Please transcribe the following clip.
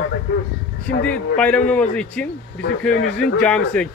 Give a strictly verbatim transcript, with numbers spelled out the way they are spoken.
Şimdi bayram namazı için bizim köyümüzün camisine.